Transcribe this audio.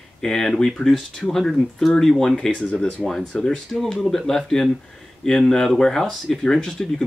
And we produced 231 cases of this wine, so there's still a little bit left in the warehouse. If you're interested, you can